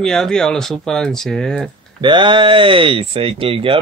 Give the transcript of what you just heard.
அது எவ்வளோ சூப்பராக இருந்துச்சு. டேய் சைக்கிள்.